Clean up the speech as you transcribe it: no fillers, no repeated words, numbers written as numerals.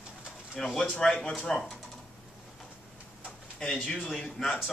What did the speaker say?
You know, what's right and what's wrong. And it's usually not